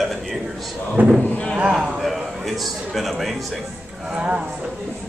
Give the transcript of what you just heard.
11 years. Wow. And it's been amazing. Wow.